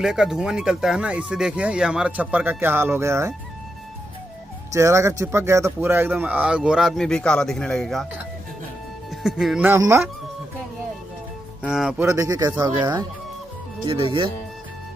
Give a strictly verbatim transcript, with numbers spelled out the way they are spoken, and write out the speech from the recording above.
चूल्हे का धुआं निकलता है ना, इससे देखिए ये हमारा छप्पर का क्या हाल हो गया है। चेहरा अगर चिपक गया तो पूरा एकदम गोरा आदमी भी काला दिखने लगेगा। ना अम्मा? हाँ, पूरा देखिए कैसा हो गया है, ये देखिए।